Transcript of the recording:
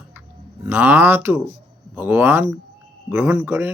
না তো ভগবান গ্রহণ করেন।